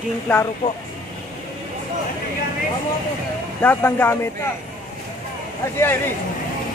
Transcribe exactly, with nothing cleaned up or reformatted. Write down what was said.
King Claro po. Lahat ng gamit. Ay, si Iris.